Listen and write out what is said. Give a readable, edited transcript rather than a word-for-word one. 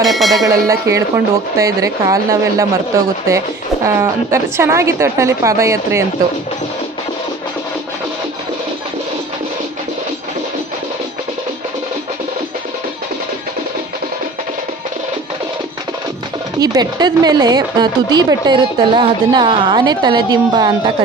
ಪದಗಳೆಲ್ಲ ಕೇಳ್ಕೊಂಡು ಹೋಗ್ತಾ ಇದ್ರೆ ಕಾಲು ನೋವೆಲ್ಲ ಮರ್ತೋಗುತ್ತೆ. ಒಂಥರ ಚೆನ್ನಾಗಿತ್ತು ಒಟ್ಟಿನಲ್ಲಿ ಪಾದಯಾತ್ರೆ ಅಂತೂ. ಈ ಬೆಟ್ಟದ ಮೇಲೆ ತುದಿ ಬೆಟ್ಟ ಇರುತ್ತಲ್ಲ, ಅದನ್ನು ಆನೆ ತಲೆದಿಂಬ ಅಂತ.